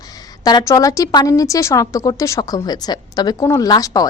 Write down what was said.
তারা ট্রলারটি পানির নিচে শনাক্ত করতে সক্ষম হয়েছে, তবে কোনো লাশ পাওয়া